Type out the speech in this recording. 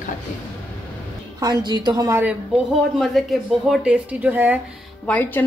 खाते हैं। हाँ जी, तो हमारे बहुत मज़े के बहुत टेस्टी जो है वाइट चना।